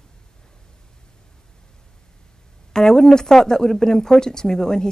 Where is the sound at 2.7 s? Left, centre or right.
Centre.